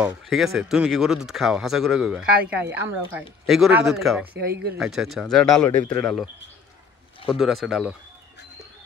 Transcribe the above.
ঠিক আছে, তুমি কি গরুর দুধ খাও? হাসা করে কইবা। খাই খাই, আমরাও খাই। এই গরুর দুধ খাও? আচ্ছা আচ্ছা, যা ডালো, এটার ভিতরে ডালো, কদ্দুর আছে ডালো।